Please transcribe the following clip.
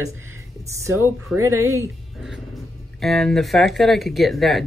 It's so pretty. And the fact that I could get that